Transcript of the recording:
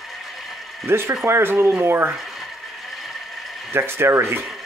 This requires a little more dexterity.